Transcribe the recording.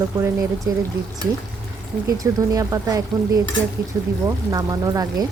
করে নেড়ে চেড়ে দিচ্ছি। কিছু ধনিয়া পাতা এখন দিয়েছি আর কিছু দিব নামানোর আগে।